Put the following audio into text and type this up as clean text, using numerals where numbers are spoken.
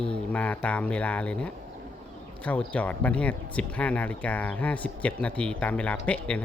มาตามเวลาเลยนะ เข้าจอดบ้านแฮด15นาฬิกา57 นาทีตามเวลาเป๊ะเลยนะ